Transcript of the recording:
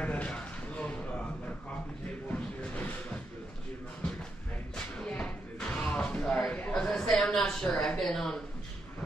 That little like coffee table upstairs with like the geometric things. Yeah. Oh, sorry. I was gonna say, I'm not sure. I've been on.